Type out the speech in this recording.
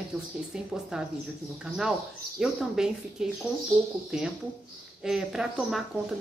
Que eu fiquei sem postar vídeo aqui no canal, eu também fiquei com pouco tempo para tomar conta.